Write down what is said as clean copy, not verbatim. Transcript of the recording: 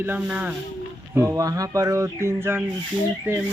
ना, और वहाँ पर वो तीन जन तीन।